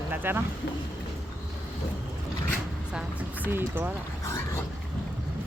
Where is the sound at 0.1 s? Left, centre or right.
Right.